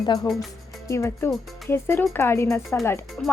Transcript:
The homes. ಇವತ್ತು ಹೆಸರು ಕಾಳಿನ ಸಲಾಡ್.